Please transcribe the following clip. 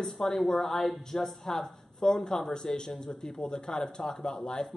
It's funny where I just have phone conversations with people to kind of talk about life.